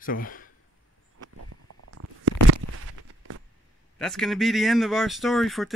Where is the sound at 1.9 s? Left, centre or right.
Right.